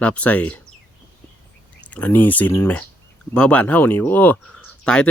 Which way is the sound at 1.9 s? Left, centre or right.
Left.